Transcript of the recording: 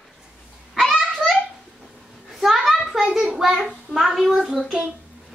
I actually saw that present where Mommy was looking.